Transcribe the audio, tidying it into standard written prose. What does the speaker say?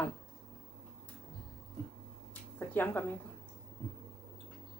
กระเทียมก็มี